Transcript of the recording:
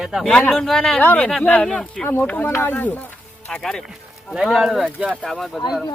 બે લૂંટવાના, બે ના 10 લૂંટશું. આ મોટું મને આલજો. આ ઘરે. લઈ લે હાલો, રજ્યા, સામાન બધું.